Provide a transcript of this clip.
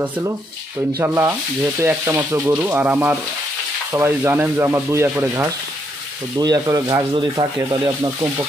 ছিল। তো ইনশাল্লাহ যেহেতু একটা মাত্র গরু, আর আমার সবাই জানেন যে আমার 2 একরে ঘাস, তো 2 একরে ঘাস যদি থাকে তাহলে আপনার কমপক্ষে।